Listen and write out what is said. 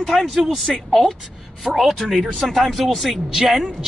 Sometimes it will say alt for alternator. Sometimes it will say gen,